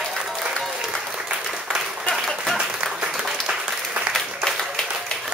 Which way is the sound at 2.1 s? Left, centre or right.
Centre.